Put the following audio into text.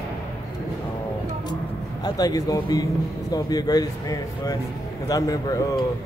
I think it's gonna be a great experience for us because I remember.